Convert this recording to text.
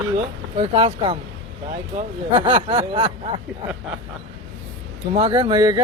ওই কাজ কাম। তোমাকে মেয়েকে।